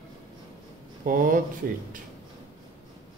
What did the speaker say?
Both feet.